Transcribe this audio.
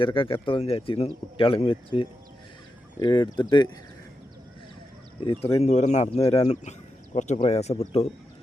5:30 എത്തണമെന്ന് വിചാരിച്ചിരുന്നു. കുട്ടികളെയും വെച്ച് എടുത്തിട്ട് ഇത്രയും ദൂരം നടന്നു വരാനും കുറച്ച് പ്രയാസപ്പെട്ടു.